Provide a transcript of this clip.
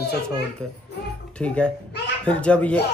से छोड़ के, ठीक है। फिर जब ये।